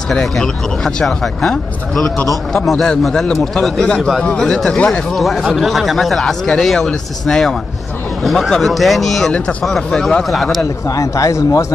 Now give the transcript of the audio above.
العسكرية كام؟ محدش يعرف حاجة. ها؟ استقلال القضاء. طب ما ده اللي مرتبط بيه بقى، اللي انت توقف المحاكمات العسكرية والاستثنائيه. المطلب الثاني اللي انت تفكر في إجراءات العدالة الاجتماعية، انت عايز الموازنة.